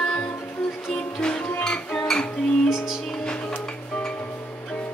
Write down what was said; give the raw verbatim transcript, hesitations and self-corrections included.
Porque tudo é tão triste.